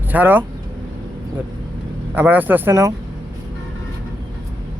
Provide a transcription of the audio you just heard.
ছাড়ো। আবার আস্তে আস্তে নাও।